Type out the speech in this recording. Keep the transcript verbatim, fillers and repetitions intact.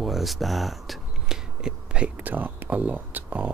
Was that it picked up a lot of.